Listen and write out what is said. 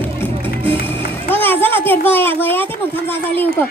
Vâng ạ, rất là tuyệt vời ạ, với tiết mục tham gia giao lưu của.